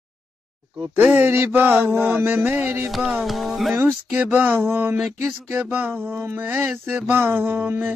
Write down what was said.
तेरी बाहों में, मेरी बाहों में, उसके बाहों में, किसके बाहों में, ऐसे बाहों में।